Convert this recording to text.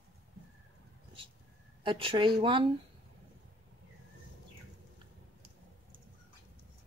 A tree one.